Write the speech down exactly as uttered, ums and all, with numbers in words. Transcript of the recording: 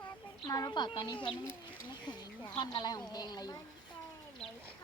มารู้เปล่าตอนนี้เพื่อนนึกถึงท่อนอะไรของเพลงอะไรอยู่